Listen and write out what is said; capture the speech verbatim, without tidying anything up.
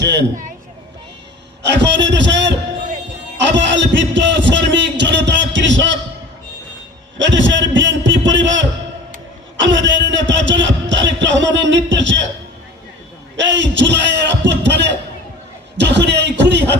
এখন এদেশের আবাল বৃদ্ধ শ্রমিক জনতা কৃষক, এদেশের বিএনপি পরিবার আমাদের নেতা জনাব তারেক রহমানের নির্দেশে এই জুলাইয়ের অভ্যুত্থানে যখন এই খুনি।